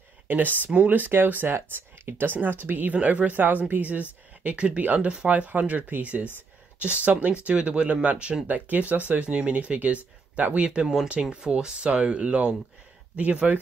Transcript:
In a smaller scale set. It doesn't have to be even over 1,000 pieces. It could be under 500 pieces. Just something to do with the Woodland Mansion that gives us those new minifigures that we have been wanting for so long. The Avoca.